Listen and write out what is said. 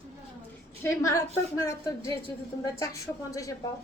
এই মারাত্মক মারাত্মক ড্রেস যদি তোমরা 450-এ পাও।